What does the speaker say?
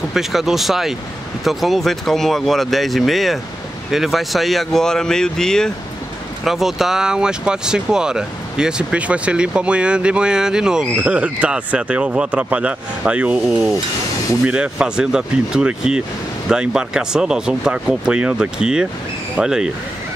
O pescador sai. Então, como o vento calmou agora 10:30, ele vai sair agora meio-dia para voltar umas 4, 5 horas. E esse peixe vai ser limpo amanhã de manhã de novo. Tá certo, eu não vou atrapalhar aí o Miré fazendo a pintura aqui da embarcação. Nós vamos estar acompanhando aqui. Olha aí.